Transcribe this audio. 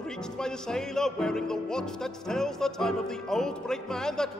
Reached by the sailor wearing the watch that tells the time of the old brave man that.